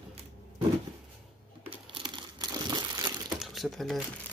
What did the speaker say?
सबसे पहले।